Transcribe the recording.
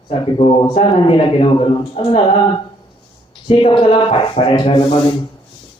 Sabi ko, sana hindi na ginawa ganun. Ano na lang, sikap na lang, pare-parehas na naman eh.